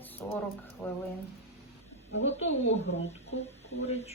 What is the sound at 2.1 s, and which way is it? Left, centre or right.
A woman's voice, left.